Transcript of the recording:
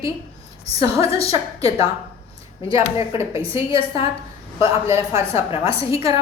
सहज शक्यता म्हणजे आपल्याकडे पैसेही असतात, आपल्याला फारसा प्रवासही करावा.